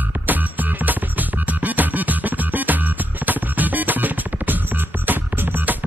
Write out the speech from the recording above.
(no speech)